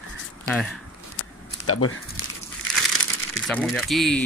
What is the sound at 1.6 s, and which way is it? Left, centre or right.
Speech, left.